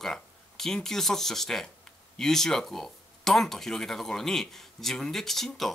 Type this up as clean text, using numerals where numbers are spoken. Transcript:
から緊急措置として融資枠をドンと広げたところに、自分できちんと。